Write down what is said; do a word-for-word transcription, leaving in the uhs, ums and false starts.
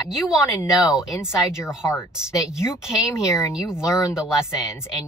You want to know inside your heart that you came here and you learned the lessons and